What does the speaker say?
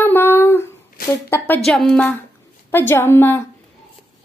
Kurta pajama, pajama.